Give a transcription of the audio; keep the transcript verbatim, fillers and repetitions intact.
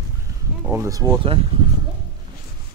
All this water.